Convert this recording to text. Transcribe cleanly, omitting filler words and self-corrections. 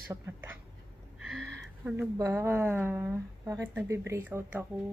Sa mata. Ano ba? Bakit nagbe-breakout ako?